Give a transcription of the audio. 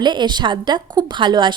এর স্বাদটা খুব ভালো আসে।